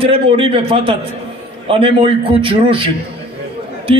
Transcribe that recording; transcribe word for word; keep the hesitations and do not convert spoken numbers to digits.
Trebao ribe fatat, a nemoj kuću rušit. Ti.